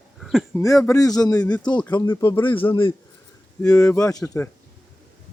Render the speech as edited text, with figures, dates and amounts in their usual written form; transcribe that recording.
Не обрізаний, не толком не побризаний. І ви бачите.